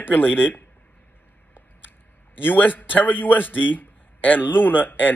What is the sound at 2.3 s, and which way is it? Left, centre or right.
A man's voice, left.